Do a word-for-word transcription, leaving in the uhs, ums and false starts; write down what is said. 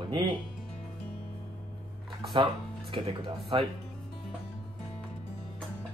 うにたくさんつけてください。